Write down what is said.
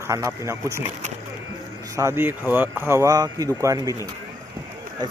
खाना पीना कुछ नहीं, सादी एक हवा की दुकान भी नहीं।